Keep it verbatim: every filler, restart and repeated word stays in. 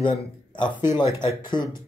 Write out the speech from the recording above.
Even I feel like I could.